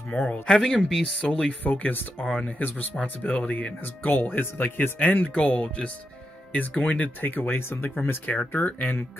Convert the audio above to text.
morals. Having him be solely focused on his responsibility and his goal, his end goal, just is going to take away something from his character and